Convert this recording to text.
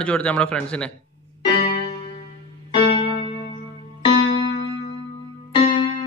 കൊടുത്തേ നമ്മുടെ ഫ്രണ്ട്സിനെ.